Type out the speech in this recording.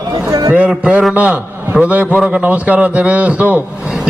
పేరు పేరున హృదయపూర్వక నమస్కారాలు తెలియజేస్తూ.